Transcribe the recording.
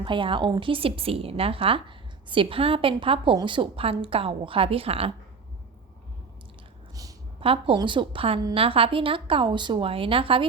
พญาองค์ที่ 14 นะคะ 15 เป็นพระผงสุพรรณเก่าค่ะพี่ขา พระผงสุพรรณนะคะ พี่นะเก่าสวยนะคะพี่